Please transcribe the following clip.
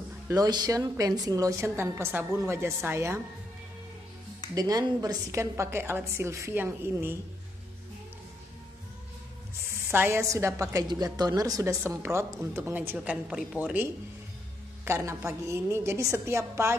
Lotion, cleansing lotion tanpa sabun wajah saya dengan bersihkan pakai alat Silvi yang ini. Saya sudah pakai juga toner, sudah semprot untuk mengecilkan pori-pori karena pagi ini. Jadi setiap pagi.